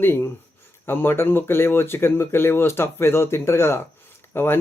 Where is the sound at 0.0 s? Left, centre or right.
Left.